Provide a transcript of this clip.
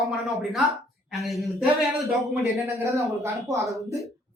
பண்ணணும் அப்படின்னா நாங்கள் எங்களுக்கு தேவையானது டாக்குமெண்ட் என்னென்னங்கிறத உங்களுக்கு அனுப்புவோம். அதை வந்து.